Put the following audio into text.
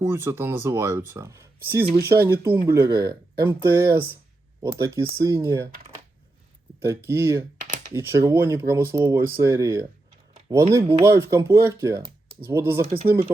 Рахуються та називаються. Всі звичайні тумблери МТС, отакі сині, такі і червоні промислової серії. Вони бувають в комплекті з водозахисними.